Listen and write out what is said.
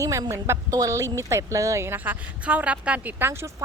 นี่มันเหมือนแบบตัว limited เลยนะคะ เข้ารับการติดตั้งชุดไฟ